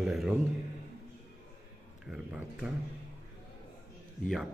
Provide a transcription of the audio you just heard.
Leron, herbata,